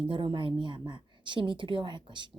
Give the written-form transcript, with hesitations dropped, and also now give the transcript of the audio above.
너로 말미암아 심히 두려워할 것이며.